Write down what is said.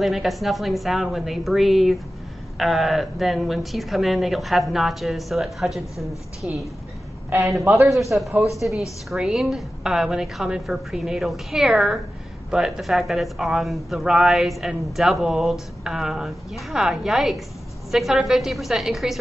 They make a snuffling sound when they breathe. Then when teeth come in, they'll have notches, so that's Hutchinson's teeth. And mothers are supposed to be screened when they come in for prenatal care, but the fact that it's on the rise and doubled, yeah, yikes. 650% increase.